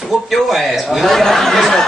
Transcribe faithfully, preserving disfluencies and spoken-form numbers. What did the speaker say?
Whoop your ass, Willie.